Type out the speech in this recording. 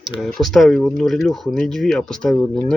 Поставив одну релюху, не дві, а поставив одну.